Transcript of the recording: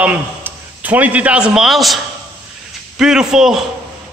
23,000 miles. Beautiful.